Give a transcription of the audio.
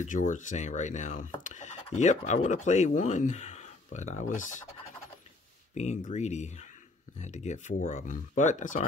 George saying right now, yep, I would have played one, but I was being greedy. I had to get four of them, but that's all right.